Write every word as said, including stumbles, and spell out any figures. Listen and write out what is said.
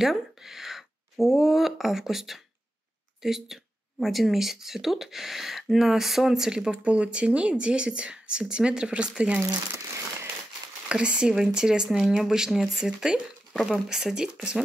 По август. То есть один месяц цветут. На солнце либо в полутени десять сантиметров расстояние. Красивые, интересные, необычные цветы. Пробуем посадить, посмотрим.